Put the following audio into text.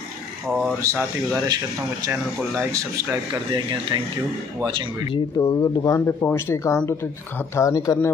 और साथ ही गुजारिश करता हूँ कि चैनल को लाइक सब्सक्राइब कर देंगे। Thank you watching video. जी तो दुकान पे पहुँचते ही काम तो था नहीं करने।